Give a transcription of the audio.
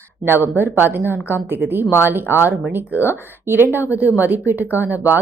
November 14ஆம் தேதி மாலை 6 மணிக்கு இரண்டாவது மதிப்பீட்டுக்கான.